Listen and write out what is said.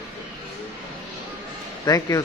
Thank you.